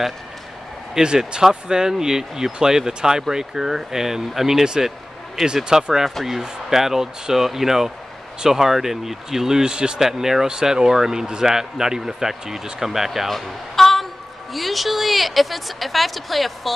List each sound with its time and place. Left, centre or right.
0.9 s speech: centre
10.0 s speech: centre
13.3 s a sound: centre
14.5 s a woman's voice: centre